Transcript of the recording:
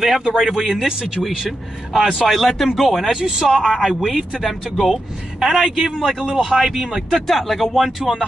They have the right of way in this situation, so I let them go. And as you saw, I waved to them to go, and I gave them like a little high beam, like da da, like a 1-2 on the